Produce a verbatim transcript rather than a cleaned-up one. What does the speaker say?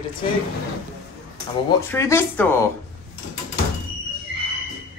Two. And we'll watch through this door.